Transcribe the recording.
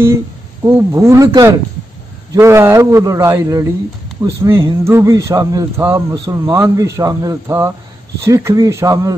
को भूल कर जो है वो लड़ाई लड़ी। उसमें हिंदू भी शामिल था, मुसलमान भी शामिल था, सिख भी शामिल।